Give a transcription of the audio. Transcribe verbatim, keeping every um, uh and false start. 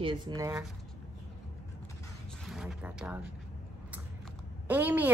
She is in there. I like that dog. Amy.